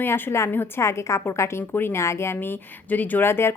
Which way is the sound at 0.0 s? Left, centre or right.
Left.